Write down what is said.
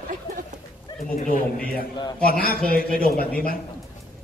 จมูกโด่งดีอะก่อนหน้าเคยโด่งแบบนี้ไหม